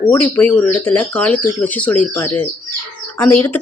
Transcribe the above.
ஓடி போய் ஒரு இடத்துல காலை தூக்கி வச்சு சொல்லியிருப்பாரு. அந்த இடத்துக்கு.